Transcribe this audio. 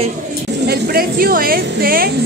El precio es de